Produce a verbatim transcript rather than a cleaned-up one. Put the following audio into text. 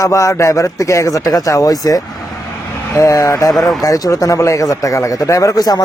আবার ড্রাইভারের থেকে এক হাজার টাকা চাওয়া হয়েছে। ড্রাইভারের গাড়ি চড়াতে না বলে এক হাজার টাকা লাগে। তো ড্রাইভার কইছে আমার।